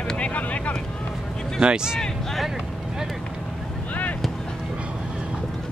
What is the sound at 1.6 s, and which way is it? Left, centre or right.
Speech, right.